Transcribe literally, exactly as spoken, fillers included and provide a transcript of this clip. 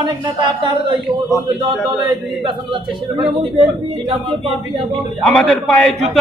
অনেক নেতা আপনার দলে নির্বাচন যাচ্ছে, আমাদের পায়ে জুতা।